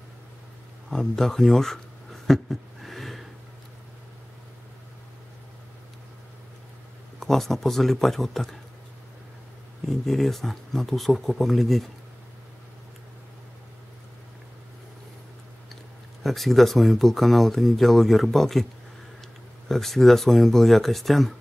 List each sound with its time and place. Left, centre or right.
0.8 s speech: centre
2.2 s a sound: centre
7.2 s speech: centre
9.8 s speech: centre
15.7 s speech: centre
19.7 s speech: centre